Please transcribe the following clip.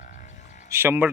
100.